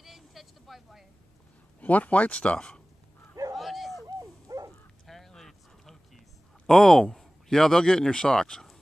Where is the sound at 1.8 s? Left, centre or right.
Left.